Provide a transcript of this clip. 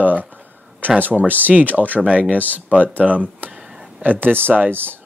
Transformers Siege Ultra Magnus, but at this size,